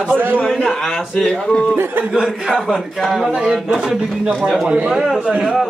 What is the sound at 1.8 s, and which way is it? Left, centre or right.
Speech, right.